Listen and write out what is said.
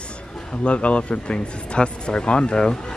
I love elephant things. His tusks are gone though.